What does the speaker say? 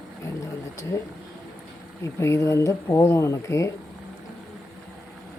வெந்து வந்துட்டு இப்போ இது வந்து போதும் நமக்கு.